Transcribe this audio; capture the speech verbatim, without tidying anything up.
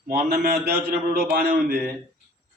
మొన్న మేము ఇద్దరు వచ్చినప్పుడు కూడా బాగానే ఉంది.